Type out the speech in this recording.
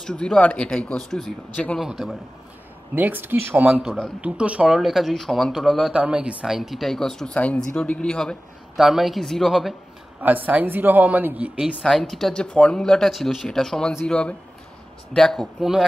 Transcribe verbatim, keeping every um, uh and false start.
Two zero আর এটা equals to zero, যে কোনো হতে পারে। নেক্সট কি? সমান্তরাল। দুটো সরলরেখা যদি সমান্তরাল হয়, তার মানে কি sine theta equals to sine zero degree হবে। তার মানে কি জিরো হবে। আর সাইন জিরো হওয়া মানে কি? এই সাইন থিটার যে ফর্মুলাটা ছিল সেটা সমান জিরো হবে। দেখো, কোনো।